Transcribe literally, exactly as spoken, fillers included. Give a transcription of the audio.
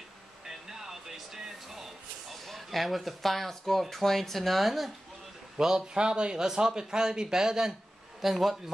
And now they stand tall above And with the final score of twenty to none, well, probably, let's hope it probably be better than, than what.